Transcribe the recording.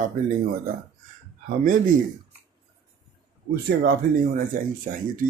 गाफिल नहीं होता, हमें भी उससे गाफिल नहीं होना चाहिए। चाहिए तो।